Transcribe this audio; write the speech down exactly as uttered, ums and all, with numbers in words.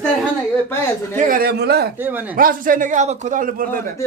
खाना पाइहाल्छ नि। के गरे मुला? त्यही भने। मासु छैन कि अब खोदाल्नु पर्दैन।